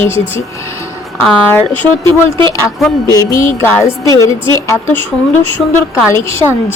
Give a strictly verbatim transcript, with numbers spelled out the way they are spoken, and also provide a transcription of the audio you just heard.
এসেছি। আর সত্যি বলতে এখন বেবি গার্লসদের যে এত সুন্দর সুন্দর কালেকশান।